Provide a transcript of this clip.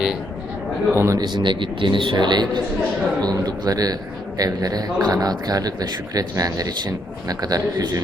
Onun izinde gittiğini söyleyip bulundukları evlere kanaatkarlıkla şükretmeyenler için ne kadar hüzünlü.